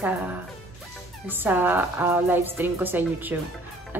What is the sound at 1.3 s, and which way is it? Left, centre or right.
Speech, centre.